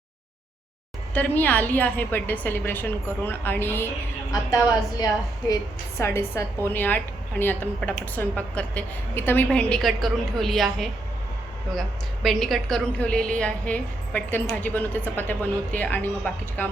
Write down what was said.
तर मी आली आहे बड्डे सेलिब्रेशन करून आणि आता वाजले आहेत 7:30, 7:45 आणि आता मी पटापट स्वयंपाक करते. इथं मी भेंडी कट करून ठेवली आहे. बघा, भेंडी कट करून ठेवलेली आहे. पटकन भाजी बनवते, चपात्या बनवते आणि मग बाकीचे काम.